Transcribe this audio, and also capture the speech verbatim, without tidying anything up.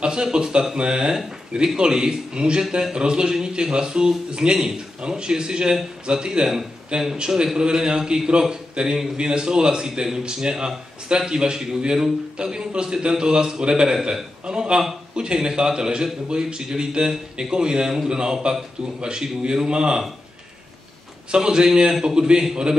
A co je podstatné, kdykoliv můžete rozložení těch hlasů změnit. Ano, či jestliže za týden ten člověk provede nějaký krok, kterým vy nesouhlasíte vnitřně a ztratí vaši důvěru, tak vy mu prostě tento hlas odeberete. Ano, a buď jej necháte ležet, nebo ji přidělíte někomu jinému, kdo naopak tu vaši důvěru má. Samozřejmě, pokud vy odeberete